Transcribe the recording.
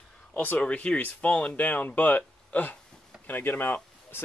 Also over here, he's falling down, but can I get him out?